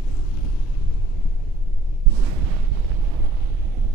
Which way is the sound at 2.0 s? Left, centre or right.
Right.